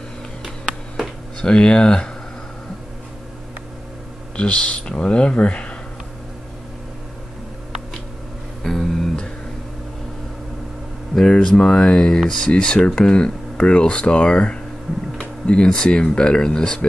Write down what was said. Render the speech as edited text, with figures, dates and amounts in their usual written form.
So yeah, just whatever. And there's my sea serpent Brittlestar. You can see him better in this video.